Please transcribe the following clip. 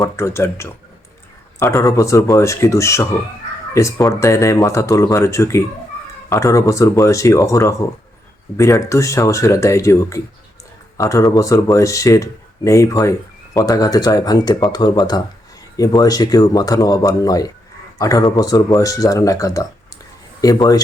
ভট্টাচার্য। 18 বছর বয়স কি দুঃসহ, স্পর্ধায় নেয় মাথা তোলবার ঝুঁকি। 18 বছর বয়সেই অহরহ বিরাট দুঃসাহসেরা দেয় যে উকি। 18 বছর বয়সের নেই ভয়, পতাকাতে চায় ভাঙতে পাথর বাঁধা। এ বয়সে কেউ মাথা নোয়াবার নয়, 18 বছর বয়স জানে না কাদা। এ বয়স।